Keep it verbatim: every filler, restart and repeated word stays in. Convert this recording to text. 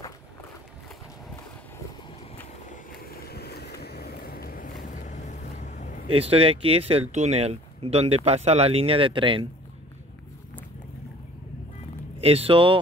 Esto de aquí es el túnel donde pasa la línea de tren. Eso.